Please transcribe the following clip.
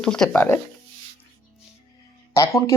তুলতে পারে। এখন কি?